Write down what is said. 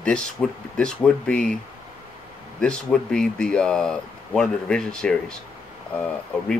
This would be the one of the division series, a